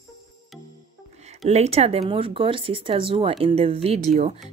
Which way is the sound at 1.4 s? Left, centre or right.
Right.